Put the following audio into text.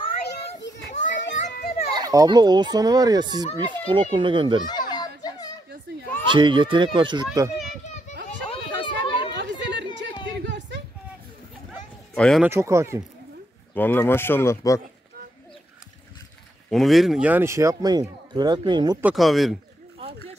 Abla Oğuzhan'ı var ya, siz bir futbol okuluna gönderin. Şey, yetenek var çocukta. Akşama kadar sen benim avizelerini çektiğini görsen. Ayağına çok hakim. Vallahi maşallah bak. Onu verin yani, şey yapmayın. Köreltmeyin, mutlaka verin. 6 yaş.